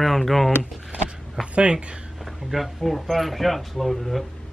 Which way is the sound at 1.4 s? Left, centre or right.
Right.